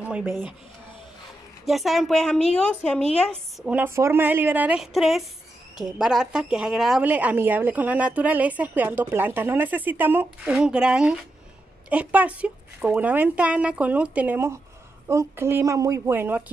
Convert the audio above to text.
Muy bella. Ya saben pues, amigos y amigas, una forma de liberar estrés que es barata, que es agradable, amigable con la naturaleza, es cuidando plantas. No necesitamos un gran espacio, con una ventana, con luz, tenemos un clima muy bueno aquí.